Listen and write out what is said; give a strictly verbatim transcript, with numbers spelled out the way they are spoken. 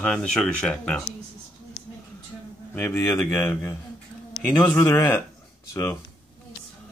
Behind the sugar shack now. Jesus, please make him turn around. Maybe the other guy will go. He knows where they're at, so.